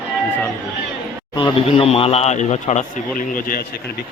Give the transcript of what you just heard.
বিশাল। আপনারা বিভিন্ন মালা, এবার ছাড়া শিবলিঙ্গ যে আছে এখানে।